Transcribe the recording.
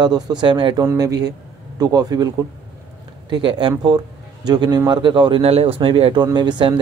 दोस्तों सेम एटोन में भी है, टू कॉपी बिल्कुल, ठीक है। M4 जो कि न्यूमार्क का ओरिजिनल है, उसमें भी एटोन में भी सेम।